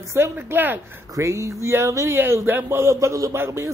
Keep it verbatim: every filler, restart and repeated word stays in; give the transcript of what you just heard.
Seven o'clock. Crazy on videos. That motherfucker's about to be.